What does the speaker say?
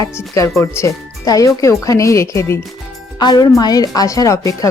আর চিৎকার করছে, তাই ওকে ওখানেই রেখে দিই আর ওর মায়ের আসার অপেক্ষা।